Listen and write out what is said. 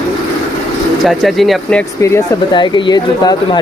चाचा जी ने अपने एक्सपीरियंस से बताया कि ये जूता तुम्हारे।